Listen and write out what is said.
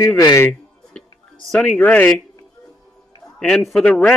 Sonny Gray. And for the